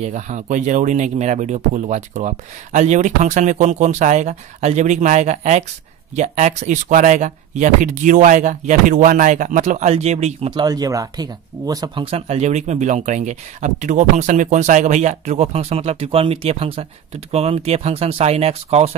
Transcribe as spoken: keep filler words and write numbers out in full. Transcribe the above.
हाँ, कोई जरूरी नहीं कि मेरा video full watch करो आप। अल्जेब्रिक फंक्शन में कौन कौन सा आएगा? अल्जेब्रिक में आएगा एक्स या एक्स स्क्वायर आएगा या फिर जीरो आएगा या फिर वन आएगा, मतलब अल्जेब्रिक मतलब अलजेब्रा, ठीक है, वो सब फंक्शन अल्जेब्रिक में बिलोंग करेंगे। अब ट्रिगो फंक्शन में कौन सा आएगा भैया? ट्रिगो फंक्शन मतलब त्रिकोणमितीय फंक्शन, तो त्रिकोणमितीय function sine x cos.